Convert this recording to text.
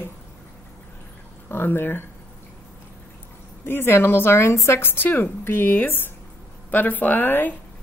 On there. These animals are insects too. Bees, butterfly.